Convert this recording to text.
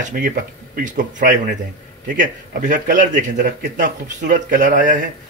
में ये इसको फ्राई होने दें, ठीक है। अब इसका कलर देखें ज़रा, कितना खूबसूरत कलर आया है।